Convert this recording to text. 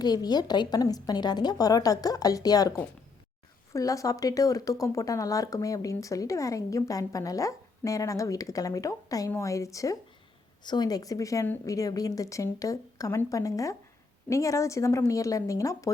கிரேவியை try பண்ண miss பண்ணிடாதீங்க. பரோட்டாக்கு அல்ட்டியாக இருக்கும். ஃபுல்லாக சாப்பிட்டுட்டு ஒரு தூக்கம் போட்டால் நல்லாயிருக்குமே அப்படின்னு சொல்லிட்டு வேறு எங்கேயும் பிளான் பண்ணலை. நேராக நாங்கள் வீட்டுக்கு கிளம்பிட்டோம். டைமும் ஆயிடுச்சு. ஸோ இந்த எக்ஸிபிஷன் வீடியோ எப்படி இருந்துச்சுன்ட்டு கமெண்ட் பண்ணுங்கள். நீங்கள் யாராவது சிதம்பரம் நியரில் இருந்தீங்கன்னா போய்.